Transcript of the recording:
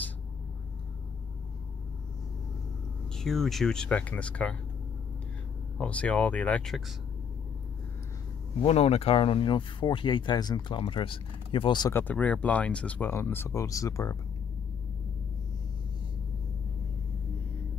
Huge, huge spec in this car. Obviously all the electrics. One owner car and only 48,000 kilometers. You've also got the rear blinds as well in the Skoda Superb.